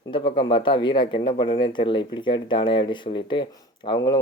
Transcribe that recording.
இந்த பக்கம் பார்த்தா வீராக்கு என்ன பண்ணுறதுனே தெரில, இப்படி கேட்டுட்டானே அப்படின்னு சொல்லிட்டு அவங்களும்.